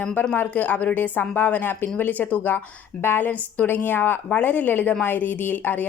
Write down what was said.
മെമ്പർമാർക്ക് അവരുടെ സംഭാവന, പിൻവലിച്ച തുക, ബാലൻസ് തുടങ്ങിയവ വളരെ ലളിതമായ രീതിയിൽ അറിയാൻ.